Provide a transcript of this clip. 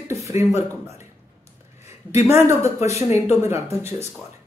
Framework ఉండాలి. Demand of the question ఏంటో మీరు అర్థం చేసుకోవాలి.